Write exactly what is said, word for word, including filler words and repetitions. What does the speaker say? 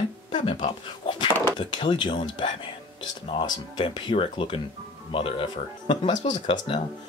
Batman pop. The Kelly Jones Batman. Just an awesome vampiric looking mother effer. Am I supposed to cuss now?